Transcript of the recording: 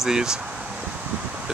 These.